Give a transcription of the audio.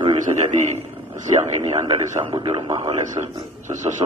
Bisa jadi siang ini Anda disambut di rumah oleh.